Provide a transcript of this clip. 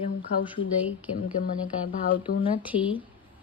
હું ખાઉં છું દહીં, કેમ કે મને કાંઈ ભાવતું નથી.